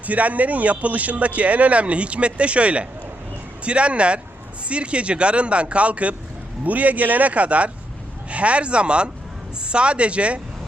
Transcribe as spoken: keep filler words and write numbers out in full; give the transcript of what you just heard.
Trenlerin yapılışındaki en önemli hikmet de şöyle. Trenler Sirkeci Garı'ndan kalkıp buraya gelene kadar her zaman sadece